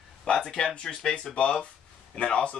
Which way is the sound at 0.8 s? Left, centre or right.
Centre.